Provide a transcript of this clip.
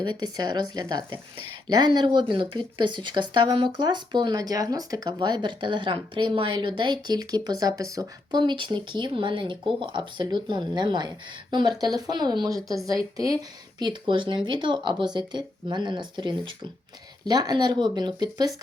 Дивитися, розглядати. Для енергообміну підписочка, ставимо клас, повна діагностика, Viber, Telegram. Приймаю людей тільки по запису, помічників в мене нікого абсолютно немає. Номер телефону ви можете зайти під кожним відео або зайти в мене на сторіночку. Для енергообміну підписка.